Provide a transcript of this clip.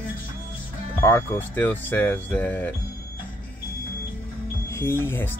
The article still says that he has